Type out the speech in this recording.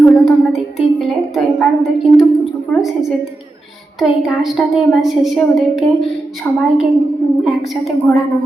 হলো তোমরা দেখতেই পেলে। তো এবার ওদের কিন্তু পুজো পুরো শেষের দিকে। তো এই গাছটাতে এবার শেষে ওদেরকে সবাইকে একসাথে ঘোরানো।